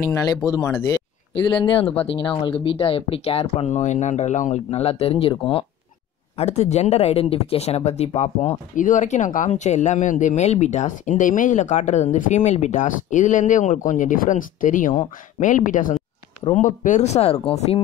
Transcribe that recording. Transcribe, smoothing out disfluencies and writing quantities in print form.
பண்ணிங்கனாலே போதுமானது. இதுலேருந்தே வந்து பார்த்தீங்கன்னா உங்களுக்கு பீட்டா எப்படி கேர் பண்ணணும் என்னன்றதெல்லாம் உங்களுக்கு நல்லா தெரிஞ்சிருக்கும். அடுத்து ஜெண்டர் ஐடென்டிஃபிகேஷனை பற்றி பார்ப்போம். இது வரைக்கும் நான் காமிச்ச எல்லாமே வந்து மேல் பீட்டாஸ். இந்த இமேஜில் காட்டுறது வந்து ஃபீமேல் பீட்டாஸ். இதுலேருந்தே உங்களுக்கு கொஞ்சம் டிஃப்ரென்ஸ் தெரியும். மேல் பீட்டாஸ் வந்து ரொம்ப பெருசாக இருக்கும். ஃபீமேல்.